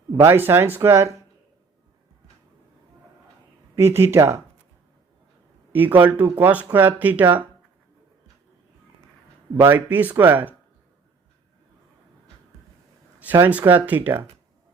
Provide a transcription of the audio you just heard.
By sine square P theta equal to cos square theta by P square sine square theta.